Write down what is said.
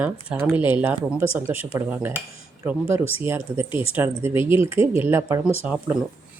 ஃபேமிலியில் எல்லோரும் ரொம்ப சந்தோஷப்படுவாங்க. ரொம்ப ருசியாக இருந்தது, டேஸ்ட்டாக இருந்தது. வெயிலுக்கு எல்லா பழமும் சாப்பிடணும்.